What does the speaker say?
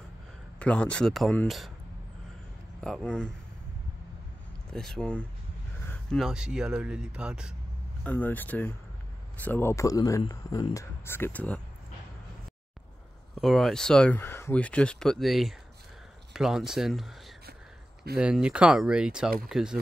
plants for the pond. That one, this one, nice yellow lily pads, and those two. So I'll put them in and skip to that. Alright, so we've just put the plants in. Then you can't really tell because the